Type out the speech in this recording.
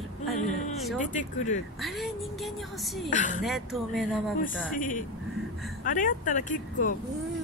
あるでしょ。出てくる。あれ人間に欲しいよね、透明なまぶた。欲しい。あれやったら結構。